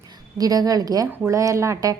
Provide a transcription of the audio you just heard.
ಗಿಡಗಳಿಗೆ ಹುಳ ಎಲ್ಲ ಅಟ್ಯಾಕ್.